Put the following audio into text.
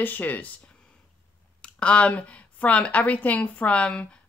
Issues. From everything from